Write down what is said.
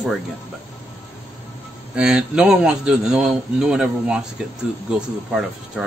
Again. And no one wants to do that. No one ever wants to go through the part of starting.